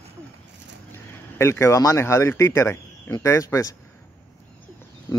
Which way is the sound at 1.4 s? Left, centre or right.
Left.